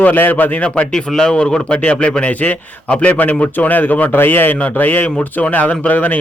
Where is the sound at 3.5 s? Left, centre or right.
Left.